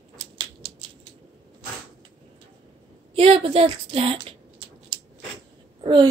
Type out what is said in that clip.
Yeah, but that's that. Really.